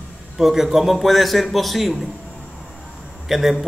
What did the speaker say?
Porque ¿cómo puede ser posible que después